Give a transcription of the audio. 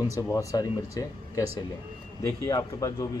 उनसे बहुत सारी मिर्चें कैसे लें। देखिए, आपके पास जो भी